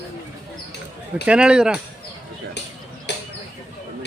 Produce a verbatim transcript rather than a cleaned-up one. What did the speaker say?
ಏನು ಹೇಳಿದಿರಾ?